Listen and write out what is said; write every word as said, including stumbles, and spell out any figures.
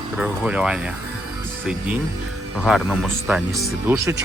Регулювання сидінь, в гарному стані сидушечки.